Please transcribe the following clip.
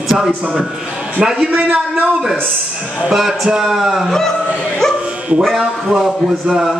Tell you something. Now, you may not know this, but Way Out Club was